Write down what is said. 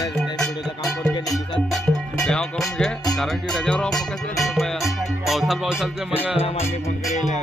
स्टुडिओचं काम करून घे दिवसात. तेव्हा करून घे, कारण की त्याच्यावर फोकस पावसाल पावसालचे मग. मी फोन करेल.